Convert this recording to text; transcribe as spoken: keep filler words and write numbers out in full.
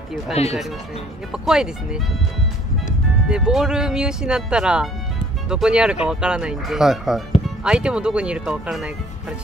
っていう感じがありますね。やっぱ怖いですね、ちょっと。で、ボール見失ったらどこにあるかわからないんで、はいはい、相手もどこにいるかわからないから。